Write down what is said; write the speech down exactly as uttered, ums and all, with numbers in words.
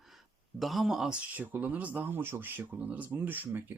Daha mı az şişe kullanırız, daha mı çok şişe kullanırız? Bunu düşünmek.